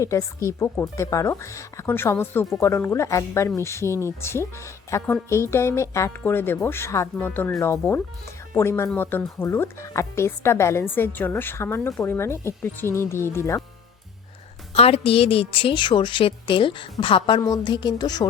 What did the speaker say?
এটা স্কিপও করতে পারো। এখন সমস্ত উপকরণগুলো একবার মিশিয়ে নিচ্ছি। এখন এই টাইমে অ্যাড করে দেব স্বাদ মতন লবণ, পরিমাণ মতন হলুদ, আর টেস্টটা ব্যালেন্সের জন্য সামান্য পরিমাণে একটু চিনি দিয়ে দিলাম। আর দিয়ে দিচ্ছি সর্ষের তেল। ভাপার মধ্যে কিন্তু